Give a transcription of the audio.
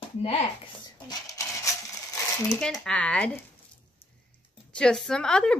Next, we can add just some other